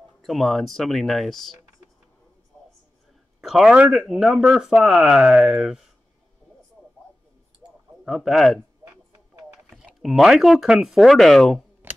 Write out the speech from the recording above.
Come on, somebody nice. Card number 5. Not bad. Michael Conforto.